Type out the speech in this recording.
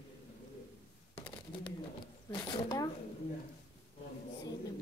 Và sau đó sẽ là.